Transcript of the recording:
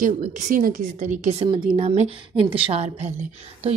कि किसी न किसी तरीके से मदीना में इंतशार फैले। तो।